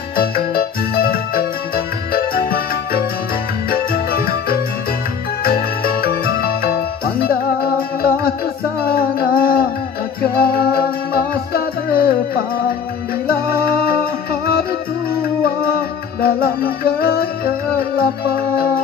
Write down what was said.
Pandanglah ke sana akan masa depan, bila hari tua dalam kegelapan.